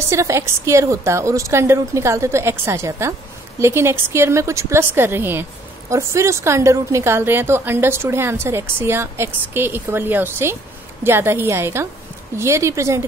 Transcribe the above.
सिर्फ x square होता और उसका अंडर रूट निकालते तो एक्स आ जाता, लेकिन एक्स स्क्वायर में कुछ प्लस कर रहे हैं और फिर उसका अंडर रूट निकाल रहे हैं तो अंडरस्टूड है आंसर एक्स या एक्स के इक्वल या उससे ज़्यादा ही आएगा। ये रिप्रेजेंट।